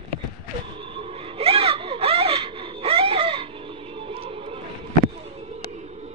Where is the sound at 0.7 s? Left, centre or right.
Right.